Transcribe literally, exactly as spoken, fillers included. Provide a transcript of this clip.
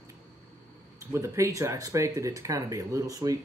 With the peach, I expected it to kind of be a little sweet.